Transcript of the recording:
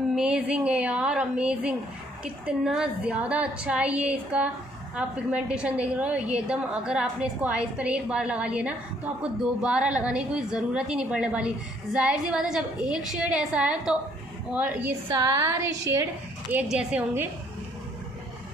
Amazing है यार, amazing, कितना ज़्यादा अच्छा है ये। इसका आप पिगमेंटेशन देख रहे हो, ये एकदम अगर आपने इसको आइज़ पर एक बार लगा लिया ना तो आपको दोबारा लगाने की कोई ज़रूरत ही नहीं पड़ने वाली। जाहिर सी बात है जब एक शेड ऐसा है तो और ये सारे शेड एक जैसे होंगे।